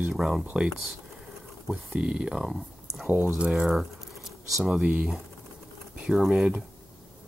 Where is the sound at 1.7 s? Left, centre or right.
Centre.